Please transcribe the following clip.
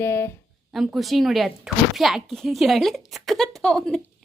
ನಮ್ಮ ಖುಷಿ ನೋಡಿ, ಅದು ಟೋಪಿ ಹಾಕಿ ಎಳೆಚ್ಕೋತವನೆ.